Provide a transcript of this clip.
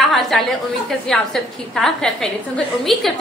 हाल चाल है? उम्मीद करती हूँ आप सब ठीक ठाक खैर खैरियत होंगे। उम्मीद करती।